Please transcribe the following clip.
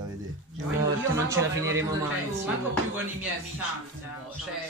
Vedere. No, perché non ce la finiremo mai insieme. Manco più con i miei amici. Cioè,